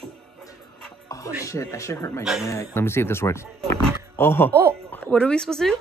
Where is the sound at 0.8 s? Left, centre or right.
Centre.